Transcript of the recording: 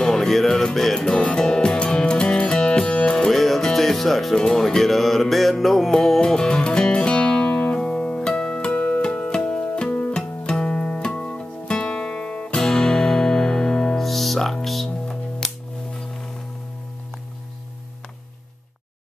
Want to get out of bed no more. Well, this day sucks. I don't want to get out of bed no more. Sucks.